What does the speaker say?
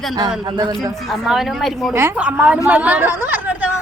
എന്താ ബന്ധം? അമ്മാവനും മരുമോളും. അമ്മാവനും മരുമോളും.